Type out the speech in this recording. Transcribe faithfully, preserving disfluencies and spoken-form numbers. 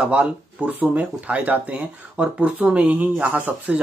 सवाल पुरुषों में उठाए जाते हैं और पुरुषों में ही यहाँ सबसे।